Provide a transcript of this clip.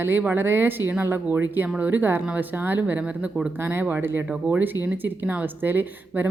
വളരെ ക്ഷീണമുള്ള കോഴിക്ക് നമ്മൾ ഒരു കാരണവശാലും വിരമരുന്ന് കൊടുക്കാനേ പാടില്ല കേട്ടോ. കോഴി ക്ഷീണിച്ചിരിക്കുന്ന അവസ്ഥയിൽ വിര